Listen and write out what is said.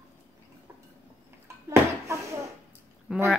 More apple. More.